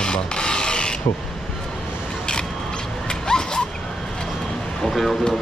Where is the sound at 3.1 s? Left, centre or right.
Centre.